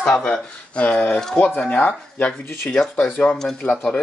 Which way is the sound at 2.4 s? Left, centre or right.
Left.